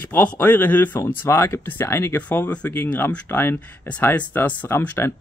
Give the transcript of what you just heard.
Ich brauche eure Hilfe und zwar gibt es ja einige Vorwürfe gegen Rammstein. Es heißt, dass Rammstein